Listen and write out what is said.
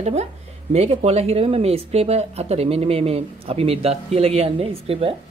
මේකේ කොළ හිරවෙම මේ ස්ක්‍රේපර් අතරේ මෙන්න මේ අපි මේ දත් කියලා කියන්නේ ස්ක්‍රේපර්.